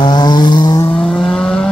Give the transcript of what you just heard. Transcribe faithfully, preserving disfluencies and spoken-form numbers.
(no speech)